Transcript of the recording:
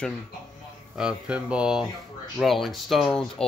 Pinball, Rolling Stones,